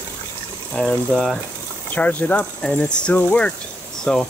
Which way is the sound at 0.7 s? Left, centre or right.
Centre.